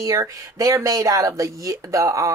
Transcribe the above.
Here, they're made out of the